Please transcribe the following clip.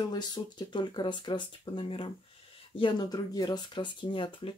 Целые сутки только раскраски по номерам. Я на другие раскраски не отвлекаюсь.